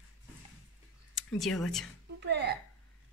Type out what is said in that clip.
Делать.